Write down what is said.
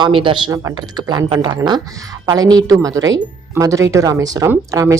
சுவாமி தரிசனம் பண்ணுறதுக்கு பிளான் பண்ணுறாங்கன்னா Palani to Madurai, Madurai to Rameswaram,